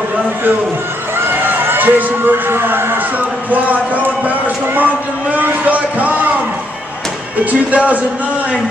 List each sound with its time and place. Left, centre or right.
1.2 s speech: right
3.4 s speech: right
5.3 s a sound: right
7.3 s speech: right